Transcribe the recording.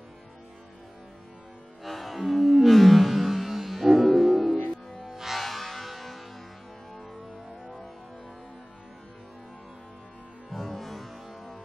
(no speech)